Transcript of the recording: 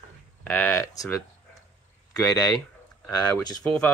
to the grade A, which is 4,000.